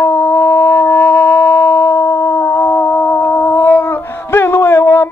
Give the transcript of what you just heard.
De nuevo.